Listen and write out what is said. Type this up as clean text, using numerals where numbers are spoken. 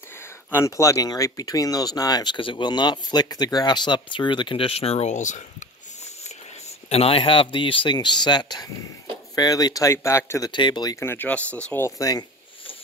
Unplugging right between those knives because it will not flick the grass up through the conditioner rolls. And I have these things set fairly tight back to the table. You can adjust this whole thing.